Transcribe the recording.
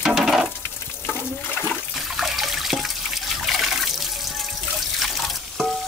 (no speech)